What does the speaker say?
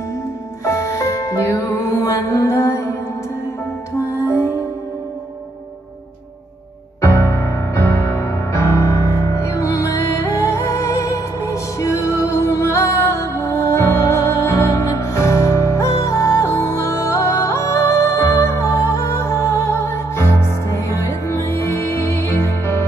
You and I intertwined. You made me human. Oh, stay with me.